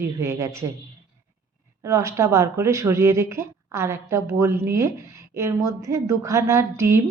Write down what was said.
হয়ে গেছে। রসটা বার করে সরিয়ে রেখে আর একটা বোল নিয়ে এর মধ্যে দুখানা ডিম।